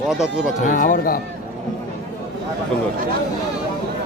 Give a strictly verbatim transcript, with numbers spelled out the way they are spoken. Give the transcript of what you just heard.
অদাঁত বাচ্চা। হ্যাঁ, আবার গাব। সুন্দর।